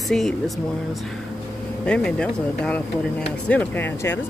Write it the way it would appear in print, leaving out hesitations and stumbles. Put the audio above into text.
Seedless ones. I mean, those are $1.49 a pound, child. This